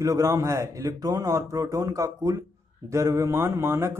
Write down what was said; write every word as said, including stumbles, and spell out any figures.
Kilogram है। Electron और proton का कुल द्रव्यमान मानक।